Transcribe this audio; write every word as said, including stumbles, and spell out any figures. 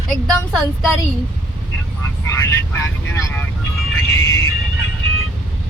एकदम संस्कारी.